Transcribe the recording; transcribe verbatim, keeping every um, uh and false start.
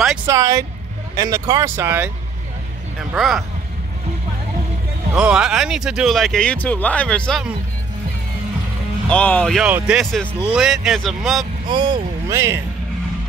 Bike side and the car side. And bruh. Oh, I, I need to do like a YouTube live or something. Oh, yo, this is lit as a mother. Oh, man.